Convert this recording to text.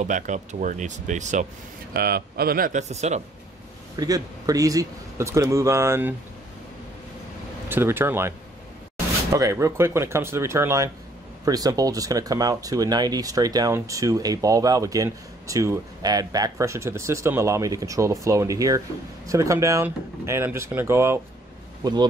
Back up to where it needs to be. So other than that, that's the setup. Pretty good, pretty easy. Let's go to move on to the return line. Okay, real quick, when it comes to the return line, pretty simple. Just going to come out to a 90, straight down to a ball valve, again, to add back pressure to the system, allow me to control the flow into here. It's going to come down, and I'm just going to go out with a little